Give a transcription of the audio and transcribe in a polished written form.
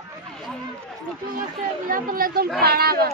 कुछ से बुझा तो एकदम खड़ा बा।